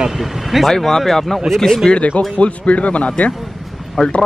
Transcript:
भाई वहाँ पे आप ना उसकी स्पीड देखो, फुल स्पीड पे बनाते हैं, अल्ट्रा।